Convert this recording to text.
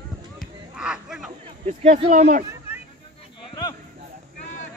Esquece lá, Márcio.